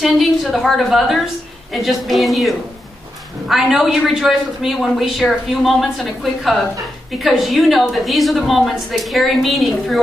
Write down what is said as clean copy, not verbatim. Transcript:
Tending to the heart of others and just being you. I know you rejoice with me when we share a few moments and a quick hug, because you know that these are the moments that carry meaning through.